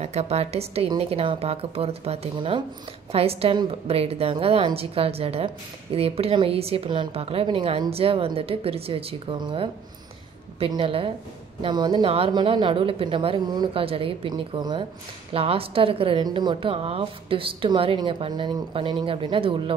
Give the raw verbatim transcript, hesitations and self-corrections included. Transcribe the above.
Makeup artist. இன்றைக்கி நம்ம பார்க்க போகிறது பார்த்தீங்கன்னா five stand braid தாங்க. அது அஞ்சு கால் ஜடை. இது எப்படி நம்ம ஈஸியாக பண்ணலான்னு பார்க்கலாம். இப்போ நீங்கள் அஞ்சாக வந்துட்டு பிரித்து வச்சுக்கோங்க. பின்னலை நம்ம வந்து நார்மலாக நடுவில் பின்னுற மாதிரி மூணு கால் ஜடையை பின்னிக்கோங்க. லாஸ்ட்டாக இருக்கிற ரெண்டு மட்டும் ஆஃப் ட்விஸ்ட்டு மாதிரி நீங்கள் பண்ணினீங்க பண்ணினீங்க அப்படின்னா அது உள்ளே.